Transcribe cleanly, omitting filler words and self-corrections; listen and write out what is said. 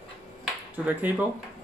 To the cable.